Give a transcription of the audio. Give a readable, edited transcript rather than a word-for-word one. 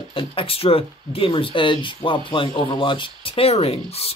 an extra gamer's edge while playing Overwatch, tearing,